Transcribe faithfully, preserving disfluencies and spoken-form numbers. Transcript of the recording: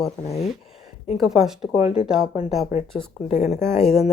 పోతున్నాయి. ఇంకా first quality top and top rate చూసుకుంటే కనుక ఐదు వందల.